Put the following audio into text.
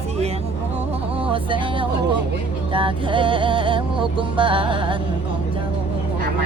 เสียงโฮแซว จากแถวกุมบ้านของเจ้า เอาใหม